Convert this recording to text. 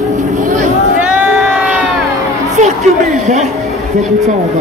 Yeah! Fuck you mean, bro? Fuck you talking about?